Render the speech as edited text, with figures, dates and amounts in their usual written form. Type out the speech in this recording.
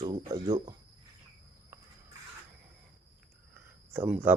สูงอายุ สำหรับ